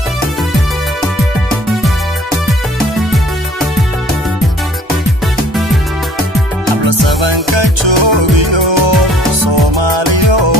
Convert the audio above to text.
Habla sabanka joogiyo Soomaaliyo.